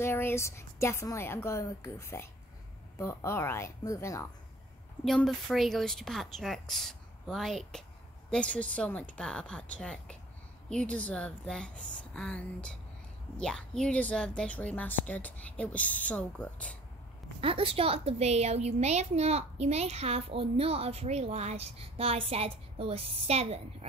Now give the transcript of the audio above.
Series, definitely I'm going with Goofy. But alright, moving on. Number 3 goes to Patrix. Like, this was so much better, Patrick. You deserve this, and yeah, you deserve this remastered. It was so good. At the start of the video, you may have or not have realized that I said there were 7,